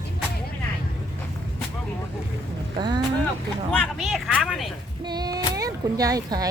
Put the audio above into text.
ป้าดพี่น้อง ว่ากับมีขามานี่ แม่นคุณยายขาย